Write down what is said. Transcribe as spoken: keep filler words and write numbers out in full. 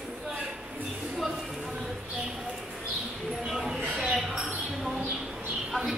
But you totally understand us and we understand, you know.